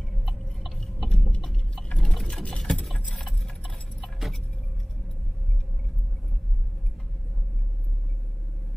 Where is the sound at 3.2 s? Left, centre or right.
Centre.